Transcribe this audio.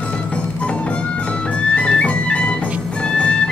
(no speech)